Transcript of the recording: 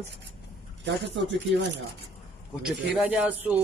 Kakva su očekivanja? Očekivanja su